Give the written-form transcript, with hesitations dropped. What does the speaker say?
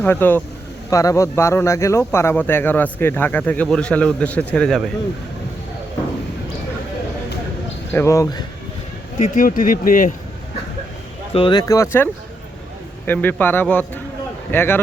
হয়তো পারাবত 12 না গেলেও পারাবত 11 আজকে ঢাকা থেকে বরিশালের উদ্দেশ্যে ছেড়ে যাবে। এবং তৃতীয় ট্রিপ নিয়ে তো দেখতে পাচ্ছেন এমবি পারাবত 11।